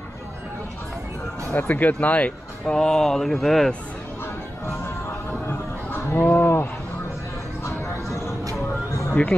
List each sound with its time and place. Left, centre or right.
1.5 s speech: left; by 3.7 s centre
5.5 s a sound: left
7.6 s music: left